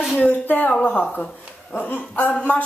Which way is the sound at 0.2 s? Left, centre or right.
Left.